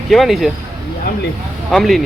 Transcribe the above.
કેવાની છે? આમલી. આમલીની.